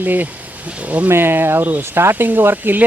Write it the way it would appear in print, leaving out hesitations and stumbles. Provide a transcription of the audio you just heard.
ಇಲ್ಲಿ ಒಮ್ಮೆ ಅವರು ಸ್ಟಾರ್ಟಿಂಗ್ ವರ್ಕ್ ಇಲ್ಲೇ.